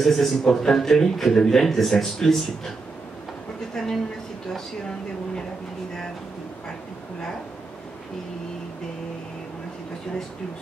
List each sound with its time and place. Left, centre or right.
0.0 s a man's voice: centre
3.7 s a man's voice: centre